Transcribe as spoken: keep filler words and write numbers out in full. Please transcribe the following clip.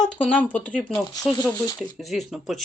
Спочатку нам потрібно що зробити? Звісно, почистити.